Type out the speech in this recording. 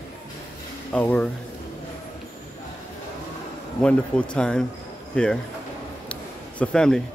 Our wonderful time here. So family,